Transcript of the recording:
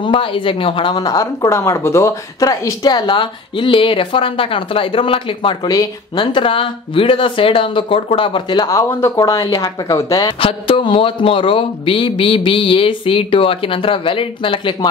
ತುಂಬಾ ಈಸಿಯಾಗಿ ನೀವು ಹಣವನ್ನು ಅರ್ನ್ ಕೂಡ ಮಾಡಬಹುದು. ತರ ಇಷ್ಟೇ ಅಲ್ಲ, ಇಲ್ಲಿ ರೆಫರ್ ಅಂತ ಕಾಣುತ್ತಲ್ಲ, ಇದ್ರ ಮೇಲೆ ಕ್ಲಿಕ್ ಮಾಡ್ಕೊಳ್ಳಿ. ನಂತರ ವಿಡಿಯೋದ ಸೈಡ್ ಒಂದು ಕೋಡ್ ಕೂಡ ಬರ್ತಿಲ್ಲ, ಆ ಒಂದು ಕೋಡ್ ಇಲ್ಲಿ ಹಾಕ್ಬೇಕಾಗುತ್ತೆ. 1033 BBBAC2 ಹಾಕಿ ನಂತರ ವ್ಯಾಲಿಡೇಟ್ ಮೇಲೆ ಕ್ಲಿಕ್.